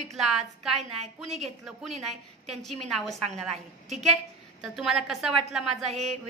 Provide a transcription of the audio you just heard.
विकला आज, काय नाही, कुणी घेतलं कुणी नाही, त्यांची मी नावं सांगणार आहे. ठीक आहे. तर तुम्हाला कसं वाटलं माझा हे?